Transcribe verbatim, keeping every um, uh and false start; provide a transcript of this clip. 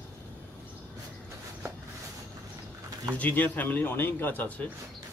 ইউজিনিয়া ফ্যামিলির অনেক গাছ আছে।